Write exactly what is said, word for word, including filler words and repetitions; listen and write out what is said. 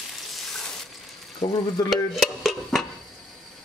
Cover with the lid.